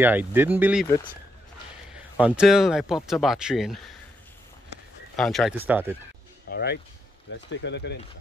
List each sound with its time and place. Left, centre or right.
0.0 s speech: centre
2.1 s speech: centre
5.1 s speech: centre
6.5 s speech: left